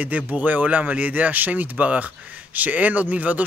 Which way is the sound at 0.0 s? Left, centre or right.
Right.